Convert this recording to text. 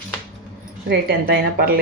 Rate ఎంత అయినా పర్లేదు.